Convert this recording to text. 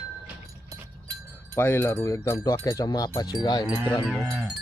पहिला रू एकदम डोक्याच्या मापाची गाय मित्रांनो.